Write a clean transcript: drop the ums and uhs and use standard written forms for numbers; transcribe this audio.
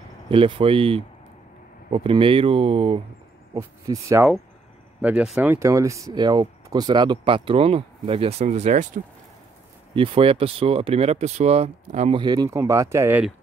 Ele foi o primeiro oficial da aviação, então ele é o considerado patrono da aviação do Exército e foi a primeira pessoa a morrer em combate aéreo.